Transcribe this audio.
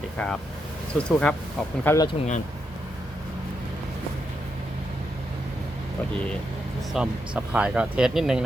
ดีครับ สู้ๆครับ ขอบคุณครับที่รับชมงาน พอดีซ่อม supply ก็ test นิดนึง